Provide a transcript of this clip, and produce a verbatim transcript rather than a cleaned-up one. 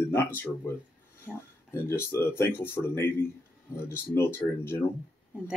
Did not serve with. Yeah. And just uh, thankful for the Navy, uh, just the military in general. And